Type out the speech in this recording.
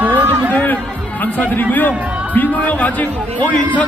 모든 분들 감사드리고요. 민호 형 아직 인사.